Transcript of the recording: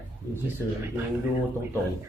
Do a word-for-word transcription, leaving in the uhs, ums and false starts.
อยู่ซื่อๆอยู่อยู่ตรงๆ